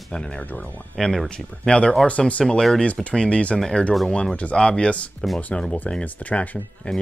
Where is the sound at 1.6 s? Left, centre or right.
Centre.